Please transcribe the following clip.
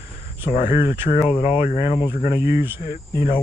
So right here's a trail that all your animals are going to use, you know,